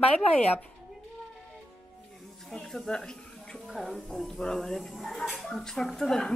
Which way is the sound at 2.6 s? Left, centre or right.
Centre.